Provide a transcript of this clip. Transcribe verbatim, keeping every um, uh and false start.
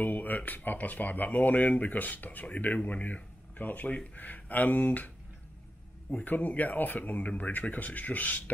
At half past five that morning, because that's what you do when you can't sleep, and we couldn't get off at London Bridge because it's just